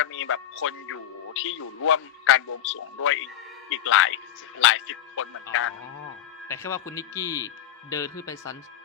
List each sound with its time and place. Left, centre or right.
0.0 s speech: left
6.5 s speech: centre